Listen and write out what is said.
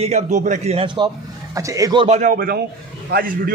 कि आप दो पे रख के देना है इसको आप। अच्छा एक और बात मैं आपको बताऊँ, आज इस वीडियो।